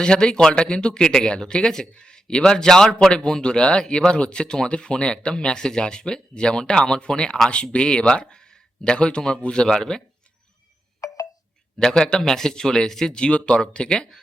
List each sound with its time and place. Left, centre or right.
0.0 s speech: left
11.8 s a man's voice: centre
13.1 s speech: left